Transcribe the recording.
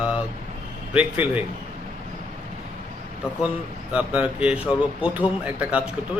Brake fail হয়ে গেল, তখন আপনাকে সর্বপ্রথম একটা কাজ করতে হবে।